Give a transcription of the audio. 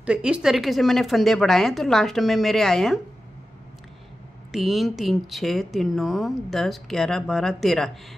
तो इस तरीके से मैंने फंदे बढ़ाए हैं। तो लास्ट में मेरे आए हैं 3 3 6 3 9 10 11 12 13।